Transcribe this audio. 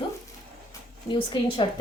ನೀವು ಸ್ಕ್ರೀನ್ಶಾಟ್.